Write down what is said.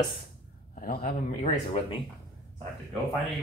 I don't have an eraser with me, so I have to go find an